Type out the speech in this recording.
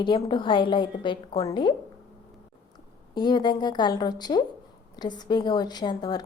Medium to హైలో అయితే పెట్టుకోండి. ఈ విధంగా కలర్ వచ్చి క్రిస్పీగా వచ్చేంత వరకు.